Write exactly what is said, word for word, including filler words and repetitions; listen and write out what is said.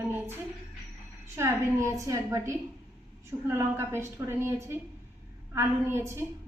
নিয়েছি, সয়াবিন নিয়েছি এক বাটি, শুকনো লঙ্কা পেস্ট করে নিয়েছি, আলু নিয়েছি।